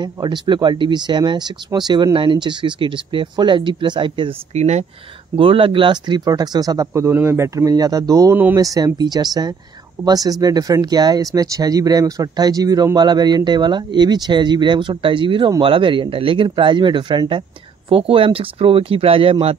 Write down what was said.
और display quality भी same है। 6.79 इंचेस की इसकी display, full HD plus IPS screen है। Gorilla glass 3 protection के साथ आपको दोनों में बेटर मिल जाता है। दोनों में सेम फीचर्स हैं, बस इसमें डिफरेंट क्या है, इसमें 6 GB RAM 128 GB ROM वाला वेरिएंट है वाला, ये भी 6 GB RAM 128 GB ROM वाला वेरिएंट है, लेकिन प्राइस में डिफरेंट है। पोको M6 Pro की प्राइस है मात्र।